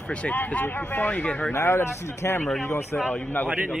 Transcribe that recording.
For safety, because if you fall, you get hurt. Now that you see the camera, you're going to say, oh, you're not going to pick up